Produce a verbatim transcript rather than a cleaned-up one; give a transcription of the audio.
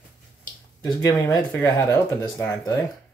Just give me a minute to figure out how to open this darn thing.